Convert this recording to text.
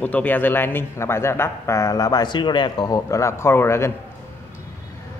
Utopia The Lightning là bài rất là đắt và lá bài Secret của hộp đó là Coral Dragon.